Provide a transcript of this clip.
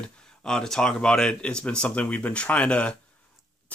To talk about it. It's been something we've been trying to